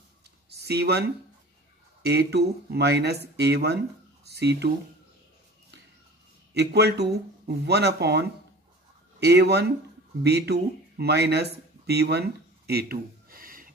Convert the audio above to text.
C1 A2 minus A1 C2 equal to 1 upon A1 B2 minus B1 A2।